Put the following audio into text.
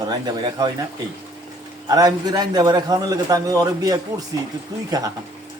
রাইন্দা বাইরা খাওয়াই না এই। আর আমি কি রাইন্দা বাইরা খাওয়ানোর লেগে তো আমি ওরে বিয়ে করছি, তো তুই খা।